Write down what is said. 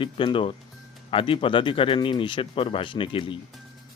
पेंदोर आदी पदाधिकाऱ्यांनी निषेधपर भाषणे केली.